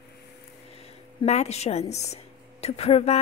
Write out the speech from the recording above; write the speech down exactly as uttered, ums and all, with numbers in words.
Medicines to prevent.